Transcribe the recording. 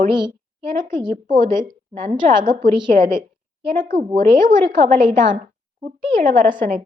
மொழி எனக்கு இப்போது நன்றாக புரிகிறது. எனக்கு ஒரே ஒரு கவலைதான், குட்டி இளவரசனுக்கு.